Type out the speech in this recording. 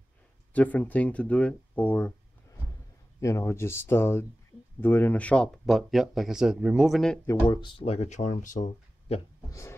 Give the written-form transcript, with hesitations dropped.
Different thing to do it, or, you know, just do it in a shop. But yeah, like I said, removing it, it works like a charm. So yeah.